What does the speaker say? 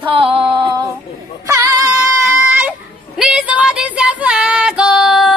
头，嗨，你是我的小三哥。